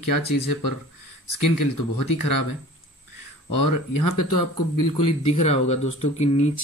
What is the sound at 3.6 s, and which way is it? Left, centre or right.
Speech, left.